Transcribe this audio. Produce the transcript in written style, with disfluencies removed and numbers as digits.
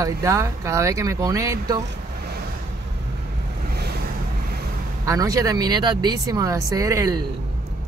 La verdad, cada vez que me conecto. Anoche terminé tardísimo de hacer el...